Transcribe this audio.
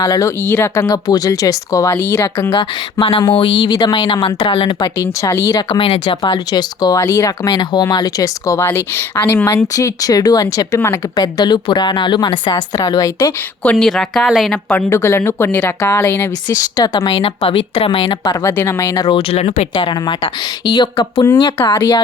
ఈ రకంగా పూజలు చేసుకోవాలి, ఈ రకంగా మనము ఈ విధమైన మంత్రాలను పఠించాలి, ఈ రకమైన జపాలు చేసుకోవాలి, ఈ రకమైన హోమాలు చేసుకోవాలి అని మంచి చెడు అని చెప్పి మనకి పెద్దలు, పురాణాలు, మన శాస్త్రాలు అయితే కొన్ని రకాలైన పండుగలను, కొన్ని రకాలైన విశిష్టతమైన పవిత్రమైన పర్వదినమైన రోజులను పెట్టారనమాట. ఈ యొక్క పుణ్య కార్యాలు.